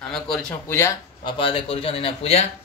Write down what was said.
ଆମେ କରୁଛୁଁ ପୂଜା, ବାପା ଦେ କରୁଛନ୍ ଇନା ପୂଜା।